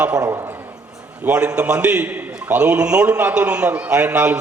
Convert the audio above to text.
కాపాడబడతారు. ఇవాళ ఇంతమంది పదవులు ఉన్నోళ్ళు నాతో ఉన్నారు. ఆయన 4